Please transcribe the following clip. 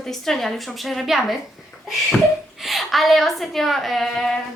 Tej stronie, ale już ją przerabiamy. Ale ostatnio.